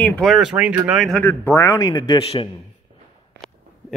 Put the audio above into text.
Polaris Ranger 900 Browning Edition.